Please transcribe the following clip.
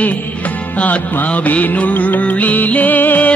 ആത്മാവിനുള്ളിലെ.